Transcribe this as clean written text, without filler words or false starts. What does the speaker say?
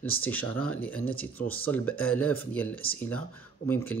الاستشارة، لأن تتوصل بآلاف ديال الأسئلة وما يمكن.